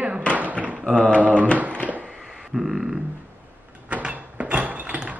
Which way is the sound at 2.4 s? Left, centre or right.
Centre.